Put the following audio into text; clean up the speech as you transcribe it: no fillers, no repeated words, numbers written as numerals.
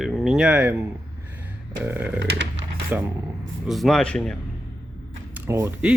Міняємо там значення. От. І